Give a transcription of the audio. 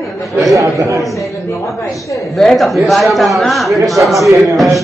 בטח, זה בית ענק. יש שם.